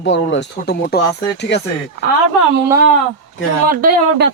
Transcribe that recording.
বড় লয়, ছোট মোটো আছে, ঠিক আছে। আর পারবো না, তোমারটাই আমার।